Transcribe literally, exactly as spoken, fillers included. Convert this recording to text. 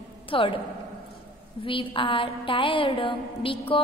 Third, we are tired because.